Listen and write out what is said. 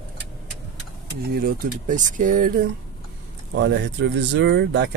Girou tudo para a esquerda. Olha retrovisor, dá aquela